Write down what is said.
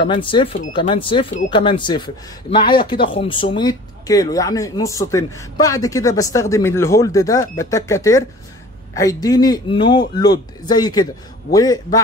وكمان صفر وكمان صفر وكمان صفر. معايا كده 500 كيلو، يعني نص طن. بعد كده بستخدم ال hold ده بتكه تير، هيديني no load زي كده. وبعد.